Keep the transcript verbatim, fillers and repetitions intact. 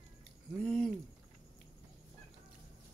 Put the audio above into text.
Ming.